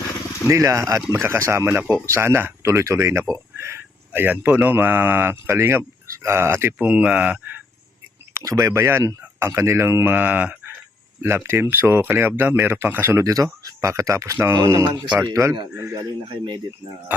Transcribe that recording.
Nila at magkakasama na po. Sana tuloy-tuloy na po. Ayan po, no, mga kalingap, ating pong subaybayan ang kanilang mga love team. So Kalingap Dam, meron pang kasunod dito pagkatapos ng Oo naman kasi part 12. yun nga, nanggaling na kay Medit na.